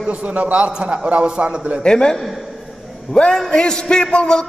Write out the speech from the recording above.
ക്രിസ്തുവിന്റെ പ്രാർത്ഥന ഒരു അവസാനത്തിലേക്ക്. Amen. When his people will